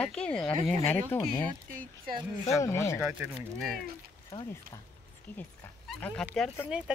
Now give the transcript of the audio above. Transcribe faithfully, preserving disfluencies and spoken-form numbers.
けあれね、慣れとうね。お兄ちゃんと間違えてるんよね。そうですか。好きですか。あ、買ってやるとね。